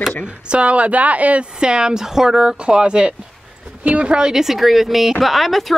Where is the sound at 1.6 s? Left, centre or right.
Right.